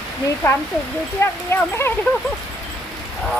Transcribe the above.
มีความสุขอยู่เชือกเดียวแม่ดู โอ้